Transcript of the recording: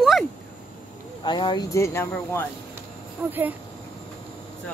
One. I already did number one. Okay.